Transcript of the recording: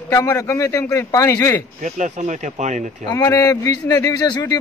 કે અમારે ગમે તેમ કરીને પાણી જોઈએ. કેટલા સમયથી પાણી નથી? અમારે બીજને દિવસે છૂટી.